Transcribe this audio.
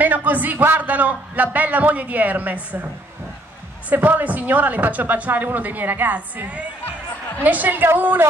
Almeno così guardano la bella moglie di Hermes. Se vuole, signora, le faccio baciare uno dei miei ragazzi. Ne scelga uno.